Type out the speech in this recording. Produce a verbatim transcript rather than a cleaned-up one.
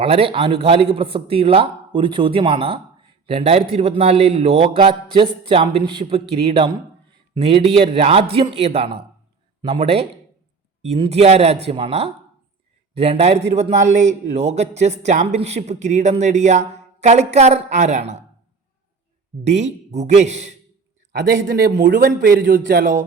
വളരെ ആനുകാലിക പ്രസക്തിയുള്ള ഒരു ചോദ്യമാണ്. രണ്ടായിരത്തി ഇരുപത്തിനാലിലെ ലോക ചെസ് ചാമ്പ്യൻഷിപ്പ് കിരീടം നേടിയ രാജ്യം ഏതാണ്? നമ്മുടെ ഇന്ത്യ രാജ്യമാണ്. രണ്ടായിരത്തി ഇരുപത്തിനാലിലെ ലോക ചെസ് ചാമ്പ്യൻഷിപ്പ് കിരീടം നേടിയ കളിക്കാരൻ ആരാണ്? ഡി ഗുകേഷ്. അദ്ദേഹത്തിന്റെ മുഴുവൻ പേര് ചോദിച്ചാലോ?